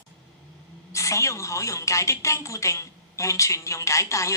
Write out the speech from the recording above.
使用可溶解的釘固定，完全溶解大約。